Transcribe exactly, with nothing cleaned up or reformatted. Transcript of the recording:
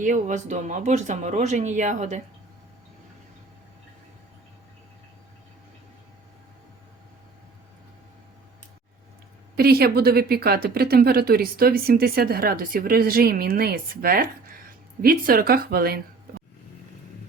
Є у вас вдома, або ж заморожені ягоди. Пиріг я буду випікати при температурі сто вісімдесят градусів в режимі низ-верх від сорока хвилин.